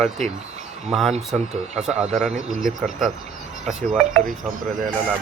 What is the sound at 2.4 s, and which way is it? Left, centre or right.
Speech, right.